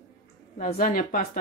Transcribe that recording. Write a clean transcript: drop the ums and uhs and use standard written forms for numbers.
Lasagna pasta.